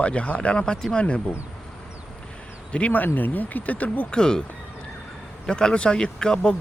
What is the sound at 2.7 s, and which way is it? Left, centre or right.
Speech, left.